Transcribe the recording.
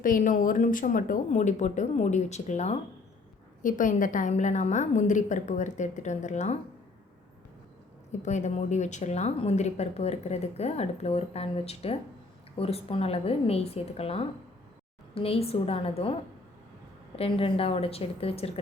இப்போ இன்னும் ஒரு நிமிஷம் மட்டும் மூடி போட்டு மூடி வச்சுக்கலாம். இப்போ இந்த டைமில் நாம் முந்திரி பருப்பு வறுத்து எடுத்துகிட்டு வந்துடலாம். இப்போ இதை மூடி வச்சிடலாம். முந்திரி பருப்பு வறுக்கிறதுக்கு அடுப்பில் ஒரு பேன் வச்சுட்டு ஒரு ஸ்பூன் அளவு நெய் சேர்த்துக்கலாம். நெய் சூடானதும் ரெண்டு ரெண்டாக உடச்சி எடுத்து வச்சுருக்கிற.